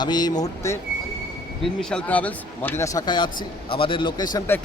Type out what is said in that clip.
আমি এই মুহূর্তে গ্রিন মিশাল ট্রাভেলস মদিনা শাখায় আছি। আমাদের লোকেশনটা একটু।